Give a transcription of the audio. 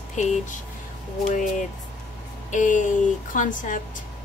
Page with a concept.